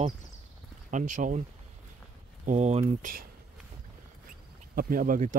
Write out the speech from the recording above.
Anschauen und habe mir aber gedacht,